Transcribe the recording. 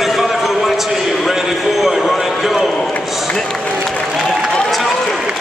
5 for the white team, Randy Foye, Ryan Gomes.